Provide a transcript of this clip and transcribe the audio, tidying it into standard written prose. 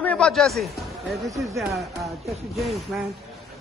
Me about Jesse. Yeah, this is Jesse James, man.